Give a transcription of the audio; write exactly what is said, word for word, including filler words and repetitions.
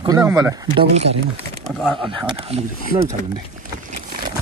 खुला बोले डबल कर रहे हैं। खुला चलन दे।